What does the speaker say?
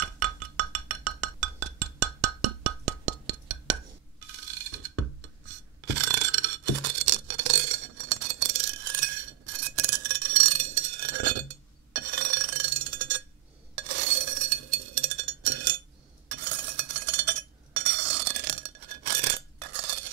(no speech)